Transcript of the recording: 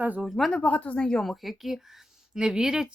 У мене багато знайомих, які не вірять.